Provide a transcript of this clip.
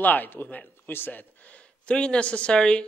Light, we said. Three necessary.